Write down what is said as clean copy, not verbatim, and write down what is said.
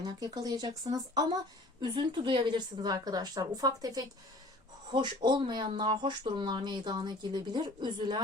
Yakalayacaksınız ama üzüntü duyabilirsiniz arkadaşlar. Ufak tefek hoş olmayan nahoş durumlar meydana gelebilir. Üzülen.